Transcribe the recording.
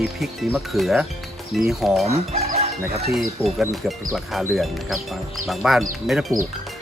พริกมีมะเขือ มีหอม นะครับที่ปลูกกันเกือบทุกหลังคาเรือนนะครับบางบ้านไม่ได้ปลูก